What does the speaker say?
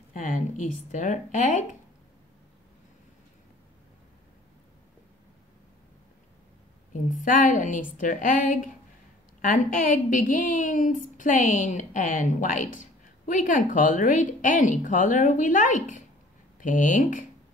An Easter egg. Inside an Easter egg, an egg begins plain and white. We can color it any color we like. Pink,